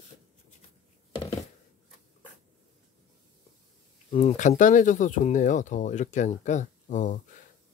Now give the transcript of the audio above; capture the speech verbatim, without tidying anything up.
음, 간단해져서 좋네요. 더 이렇게 하니까. 어.